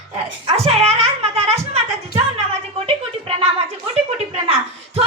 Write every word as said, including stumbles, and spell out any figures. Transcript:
अशा या राजमाता राष्ट्रमाता जिजाऊंना माझे कोटी कोटी प्रणाम, माझे कोटी कोटी प्रणाम.